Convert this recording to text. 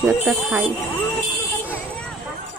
একটা খাই।